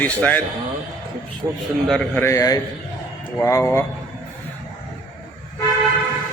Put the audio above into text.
दिसतायत. खूप सुंदर घरे आहेत. वा वा.